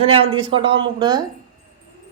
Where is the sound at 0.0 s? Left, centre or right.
Centre.